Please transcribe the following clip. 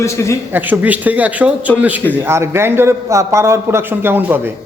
KG. 120 থেকে 140 KG. আর গ্রাইন্ডারে per hour production কেমন পাবে?